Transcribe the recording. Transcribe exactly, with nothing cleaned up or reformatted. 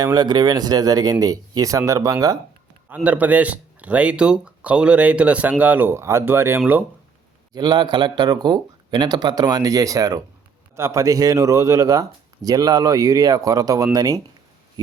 Grievance day జరిగింది. ఈ సందర్భంగా ఆంధ్రప్రదేశ్ రైతు కౌలు రైతుల సంఘాలు ఆధ్వర్యంలో జిల్లా కలెక్టరుకు వినతిపత్రం అందజేశారు. గత పదిహేను రోజులుగా జిల్లాలో యూరియా కొరత ఉందని.